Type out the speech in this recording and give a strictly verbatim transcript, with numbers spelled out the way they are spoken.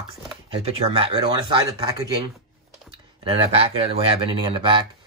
Has a picture of Matt Riddle on the side of the packaging. And then the back, it doesn't really have anything on the back.